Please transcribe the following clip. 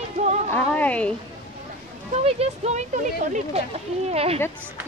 Ay. So we just going to liko-liko here. That's